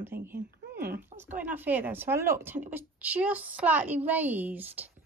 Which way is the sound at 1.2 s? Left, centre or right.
Centre.